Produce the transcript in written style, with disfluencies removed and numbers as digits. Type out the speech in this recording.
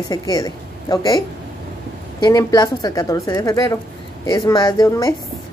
Se quede, ¿ok? Tienen plazo hasta el 14 de febrero. Es más de un mes.